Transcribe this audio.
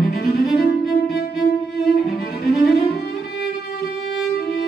(no speech)